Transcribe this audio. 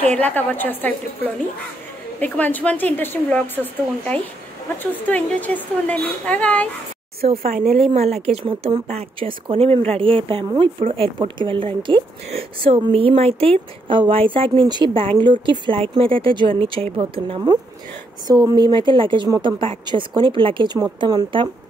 Kerala cover చేస్తాయి ట్రిప్లోని. మీకు మంచి మంచి ఇంట్రెస్టింగ్ బ్లాగ్స్ వస్తూ ఉంటాయి, మరి చూస్తూ ఎంజాయ్ చేస్తూ ఉండండి. Bye bye. So finally మా లగేజ్ మొత్తం ప్యాక్ చేసుకొని మేము రెడీ అయిపోయాము ఇప్పుడు ఎయిర్పోర్ట్కి వెళ్ళడానికి. సో మేమైతే వైజాగ్ నుంచి బెంగళూరుకి ఫ్లైట్ మీద అయితే జర్నీ చేయబోతున్నాము. సో మేమైతే లగేజ్ మొత్తం ప్యాక్ చేసుకొని ఇప్పుడు లగేజ్ మొత్తం అంతా